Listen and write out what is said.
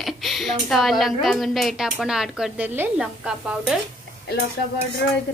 ତ ଲଙ୍କା ଗୁଣ୍ଡ ଏଇଟା ଆପଣ ଆଡ଼୍ କରିଦେଲେ, ଲଙ୍କା ପାଉଡର। ଲଙ୍କା ପାଉଡର।